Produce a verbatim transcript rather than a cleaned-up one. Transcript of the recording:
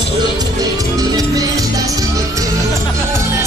(no speech)